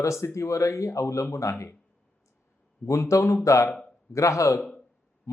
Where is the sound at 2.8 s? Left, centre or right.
Left.